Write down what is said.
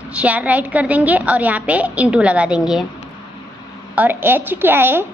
4 right कर देंगे और यहाँ पे इंटू लगा देंगे। और h क्या है?